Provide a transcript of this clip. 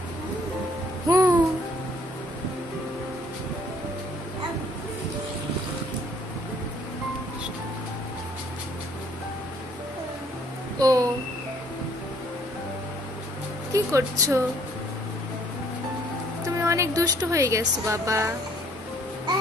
ও কি করছো? তুমি অনেক দুষ্ট হয়ে গেছো বাবা।